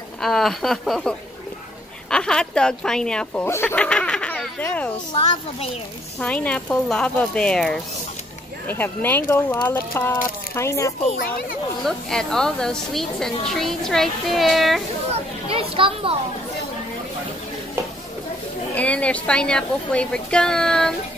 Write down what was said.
Oh, a hot dog pineapple. Those lava bears. Pineapple lava bears. They have mango lollipops, pineapple lollipops. Look at all those sweets and treats right there. There's gumballs. And there's pineapple flavored gum.